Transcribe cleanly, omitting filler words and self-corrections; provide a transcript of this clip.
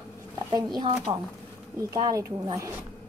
แต่เป็นยี่ห้อของอีก้าเลยถูกหน่อย